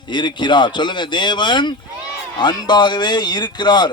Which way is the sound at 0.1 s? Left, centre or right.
Left.